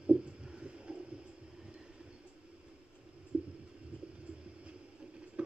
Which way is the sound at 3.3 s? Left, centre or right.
Right.